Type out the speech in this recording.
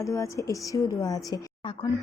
দেওয়া আছে, এসিও দেওয়া আছে। এখন।